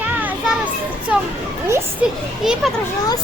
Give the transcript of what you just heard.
Я зараз в цьому місці і подружилася.